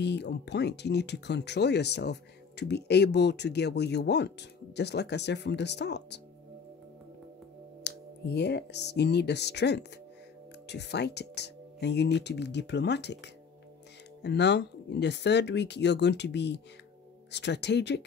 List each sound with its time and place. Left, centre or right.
0.0 s speech: left
7.8 s speech: left